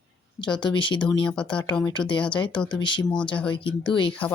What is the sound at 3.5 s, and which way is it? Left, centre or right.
Speech, left.